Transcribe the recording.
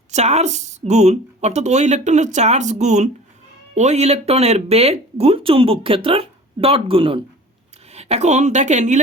Charge গুণ, অর্থাৎ ওই ইলেকট্রনের চার্জ গুণ ওই ইলেকট্রনের বেগ গুণ চুম্বক ক্ষেত্রের ডট গুণন। এখন দেখেন,